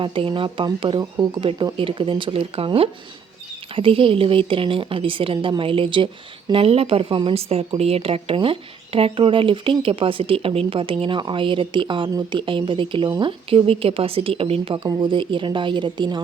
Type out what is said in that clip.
பார்த்தீங்கன்னா பம்பரும் ஹூக் பெட்டும் இருக்குதுன்னு சொல்லியிருக்காங்க. அதிக இழுவை திறன், அதிசிறந்த மைலேஜ், நல்ல பர்ஃபார்மன்ஸ் தரக்கூடிய டிராக்டருங்க. டிராக்டரோட லிஃப்டிங் கெப்பாசிட்டி அப்படின்னு பார்த்தீங்கன்னா 1650 கிலோங்க. கியூபிக் கெப்பாசிட்டி அப்படின்னு பார்க்கும்போது 2400.